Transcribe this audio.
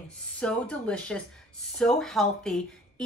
So delicious, so healthy.